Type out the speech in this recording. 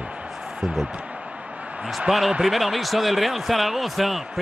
Fue un golpe. Disparo, primer aviso del Real Zaragoza.